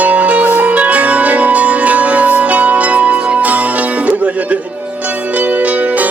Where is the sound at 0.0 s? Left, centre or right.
Right.